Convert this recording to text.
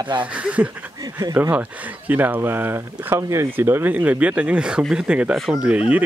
Đúng rồi, khi nào mà không, nhưng chỉ đối với những người biết, những người không biết thì người ta không để ý.